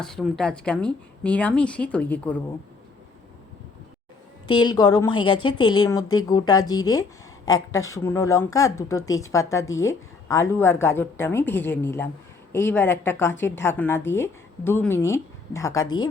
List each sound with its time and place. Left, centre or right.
0.0 s speech: centre
4.6 s speech: centre